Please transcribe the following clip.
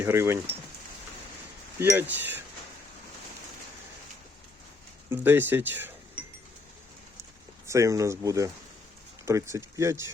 Гривень. 5, 10. Цей у нас буде 35.